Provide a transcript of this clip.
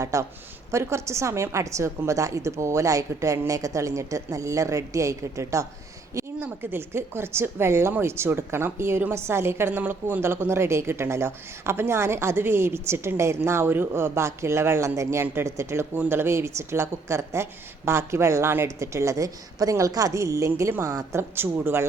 കേട്ടോ. അപ്പോൾ ഒരു കുറച്ച് സമയം അടച്ചു വെക്കുമ്പോൾ ദാ ഇതുപോലെ ആയി കിട്ടും. എണ്ണയൊക്കെ തെളിഞ്ഞിട്ട് നല്ല റെഡി ആയി കിട്ടും കേട്ടോ. ഇനി നമുക്കിതിലേക്ക് കുറച്ച് വെള്ളം ഒഴിച്ചു കൊടുക്കണം. ഈ ഒരു മസാലയിൽ കിടന്ന് നമ്മൾ കൂന്തളൊക്കെ ഒന്ന് റെഡിയായി കിട്ടണമല്ലോ. അപ്പം ഞാൻ അത് വേവിച്ചിട്ടുണ്ടായിരുന്ന ആ ഒരു ബാക്കിയുള്ള വെള്ളം തന്നെയാണ് എടുത്തിട്ടുള്ളത്. കൂന്തൾ വേവിച്ചിട്ടുള്ള കുക്കറത്തെ ബാക്കി വെള്ളമാണ് എടുത്തിട്ടുള്ളത്. അപ്പോൾ നിങ്ങൾക്ക് അതില്ലെങ്കിൽ മാത്രം ചൂടുവെള്ളം.